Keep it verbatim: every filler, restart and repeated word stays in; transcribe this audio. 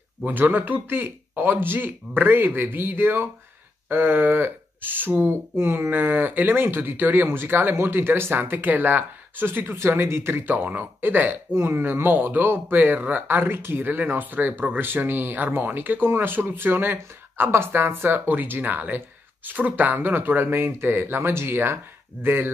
Buongiorno a tutti, oggi breve video eh, su un elemento di teoria musicale molto interessante che è la sostituzione di tritono, ed è un modo per arricchire le nostre progressioni armoniche con una soluzione abbastanza originale, sfruttando naturalmente la magia del